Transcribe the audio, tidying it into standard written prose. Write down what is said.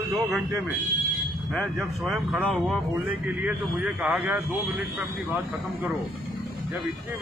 2 घंटे में मैं जब स्वयं खड़ा हुआ बोलने के लिए तो मुझे कहा गया 2 मिनट में अपनी बात खत्म करो। जब इतनी।